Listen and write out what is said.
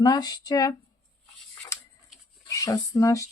15, 16.